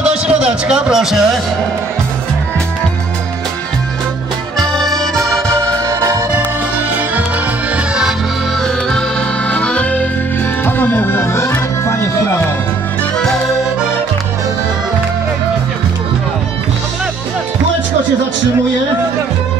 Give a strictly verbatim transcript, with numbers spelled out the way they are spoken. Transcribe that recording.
Do środeczka, proszę. Panowie w lewo, panie w prawo. Kółeczko się zatrzymuje.